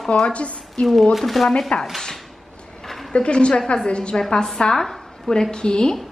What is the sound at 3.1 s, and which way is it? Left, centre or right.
A woman's voice, left.